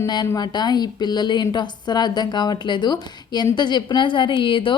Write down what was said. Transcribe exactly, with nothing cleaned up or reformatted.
ఉన్నాయన్నమాట. ఈ పిల్లలు ఏంటో అస్సలు అర్థం కావట్లేదు. ఎంత చెప్పినా సరే ఏదో.